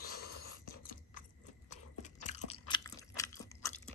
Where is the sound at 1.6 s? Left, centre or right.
Centre.